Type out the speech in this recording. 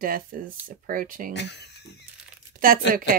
Death is approaching. But that's okay.